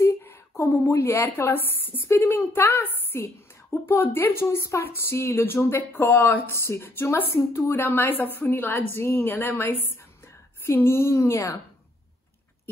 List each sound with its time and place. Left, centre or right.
0.0 s a woman's voice: left